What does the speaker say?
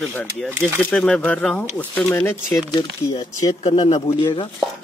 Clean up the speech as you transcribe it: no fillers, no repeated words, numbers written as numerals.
भर दिया। जिस डिब्बे मैं भर रहा हूँ उस पर मैंने छेद जरूर किया है, छेद करना न भूलिएगा।